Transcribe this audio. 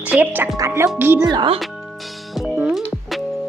เชฟจะกัดแล้วกินเหรอ